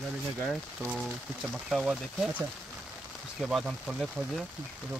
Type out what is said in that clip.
लेने गए तो कुछ चमकता हुआ देखे। अच्छा। उसके बाद हम खोलने खोजे तो।